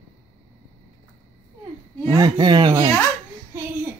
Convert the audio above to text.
Yeah. Yeah.